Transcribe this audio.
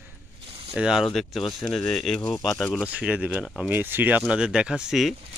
এই যে আরও দেখতে পাচ্ছেন, এই যে এইভাবে পাতাগুলো ছিঁড়ে দিবেন। আমি ছিঁড়ে আপনাদের দেখাচ্ছি।